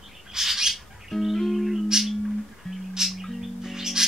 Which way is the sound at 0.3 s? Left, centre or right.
Centre.